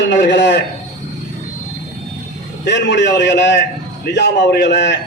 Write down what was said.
அவர்களே, தேன்மொழி அவர்களே, நிஜாம் அவர்களே,